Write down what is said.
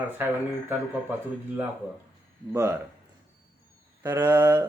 साहेबांनी, तालुका पातूर, जिल्हा अकोला. बरं, तर.